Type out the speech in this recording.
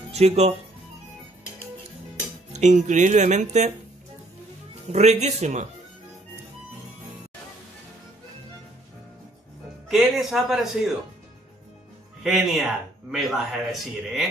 Chicos, increíblemente riquísima. ¿Qué les ha parecido? Genial, me vas a decir, ¿eh?